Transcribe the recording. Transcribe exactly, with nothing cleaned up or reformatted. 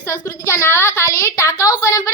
संस्कृतीच्या नावाखाली टाकाऊ परंपरा.